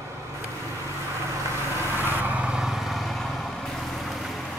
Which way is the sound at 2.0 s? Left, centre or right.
Right.